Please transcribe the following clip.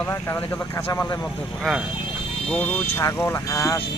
না, কারণ এটা তো কাঁচামালের মধ্যে পড়ে। হ্যাঁ। গরু, ছাগল, হাঁস,